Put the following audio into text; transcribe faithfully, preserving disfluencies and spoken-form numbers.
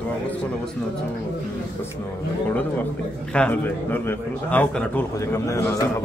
وسوله اوس نو څو بس نو خوړو د وخت دی. ښه. نور به نور به خورو. او کنه ټول خو چې کوم دی نو دا.